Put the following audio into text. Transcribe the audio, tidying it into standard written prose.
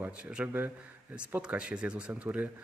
Żeby spotkać się z Jezusem, który